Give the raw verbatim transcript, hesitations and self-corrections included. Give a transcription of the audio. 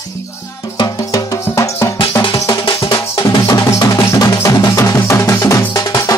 (no speech)